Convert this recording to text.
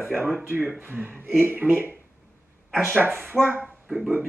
Fermeture. Mais à chaque fois que Bobby